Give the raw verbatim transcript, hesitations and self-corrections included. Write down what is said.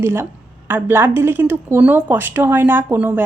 দিলাম। আর ব্লাড দিলে কিন্তু কোনো কষ্ট হয় না, কোনো।